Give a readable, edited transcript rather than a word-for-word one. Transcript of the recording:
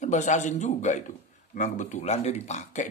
Kan bahasa asing juga itu. Memang kebetulan dia dipakai.